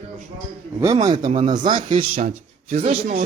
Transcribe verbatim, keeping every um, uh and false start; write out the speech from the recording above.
Ви маєте мене захищати. Фізичну.